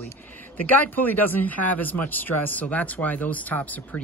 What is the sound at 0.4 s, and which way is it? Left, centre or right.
Speech, left.